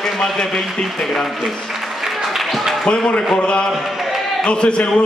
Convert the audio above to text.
Más de 20 integrantes. Podemos recordar, no sé si alguno